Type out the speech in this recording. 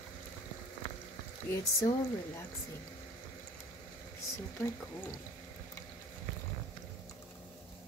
It's so relaxing. Super cool.